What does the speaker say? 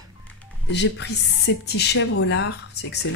J'ai pris ces petits chèvres lard, c'est excellent.